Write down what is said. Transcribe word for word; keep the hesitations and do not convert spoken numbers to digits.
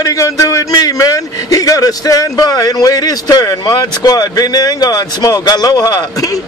He gonna do with me, man? He gotta stand by and wait his turn. Mod Squad, been there and gone, smoke. Aloha.